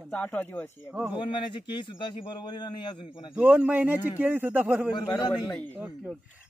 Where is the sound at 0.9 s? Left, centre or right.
Centre.